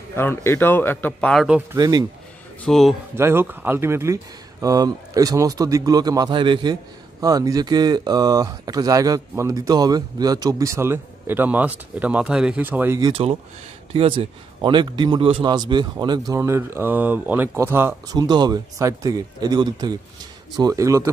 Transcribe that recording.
কারণ এটাও একটা part of training. So যাই হোক, আলটিমেটলি এই সমস্ত দিকগুলোকে মাথায় রেখে, হ্যাঁ, নিজেকে একটা জায়গা মানে দিতে হবে 2024 সালে, এটা মাস্ট। এটা মাথায় রেখেই সবাই এগিয়ে চলো, ঠিক আছে? অনেক ডিমোটিভেশন আসবে, অনেক ধরনের অনেক কথা শুনতে হবে সাইড থেকে, এদিক ওদিক থেকে। সো এগুলোতে।